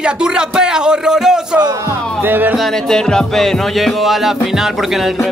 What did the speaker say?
Tú rapeas horroroso. De verdad en este rapé no llego a la final porque en el